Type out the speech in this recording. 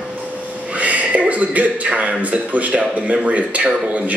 It was the good times that pushed out the memory of terrible injustice.